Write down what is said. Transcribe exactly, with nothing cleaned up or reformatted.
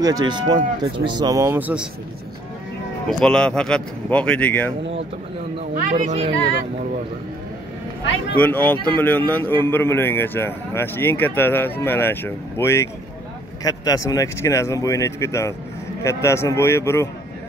Gacha Yusufxon, tinchmisiz, omonmisiz? Buqalar faqat boqiydigan. o'n olti milliondan o'n bir milliongacha mol borda. o'n olti milliondan o'n bir milliongacha. Mana shu eng kattasi mana shu. Bo'yi kattasi bilan kichkinasini bo'yini aytib ketamiz. Kattasini bo'yi bir.